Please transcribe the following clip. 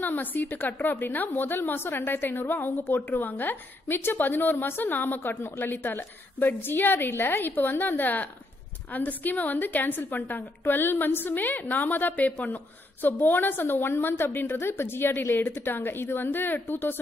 நம்ம சீட்டு கட்டுறோம் அப்படின்னா முதல் மாசம் 2500 ரூபாய் அவங்க போட்டுருவாங்க, மிச்சம் 11 மாசம் நாம கட்டணும் லலிதால. பட் ஜிஆர்இல இப்ப வந்து அந்த ஸ்கீமை வந்து கேன்சல் பண்ணிட்டாங்க. 12 மந்த்ஸுமே நாம தான் பே பண்ணணும். ஸோ போனஸ் அந்த 1 மந்த் அப்படின்றது இப்போ ஜிஆர்டில எடுத்துட்டாங்க. இது வந்து 2000.